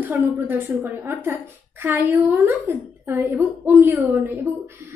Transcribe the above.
ধর্ম প্রদর্শন করে, অর্থাৎ ক্ষারীয় নয় এবং অম্লীয় নয়। এবং